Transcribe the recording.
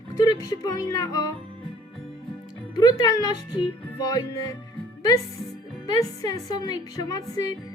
Który przypomina o brutalności wojny, bezsensownej przemocy.